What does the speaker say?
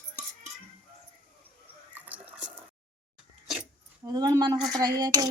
ఇదిగోండి మనకు ఫ్రై అయితే.